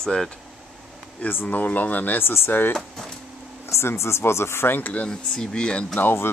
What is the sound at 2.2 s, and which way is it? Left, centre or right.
Speech, left.